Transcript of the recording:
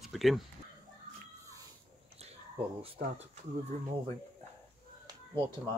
Let's begin. Well, we'll start with removing watermark.